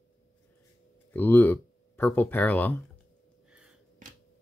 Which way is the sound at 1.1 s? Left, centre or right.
Centre.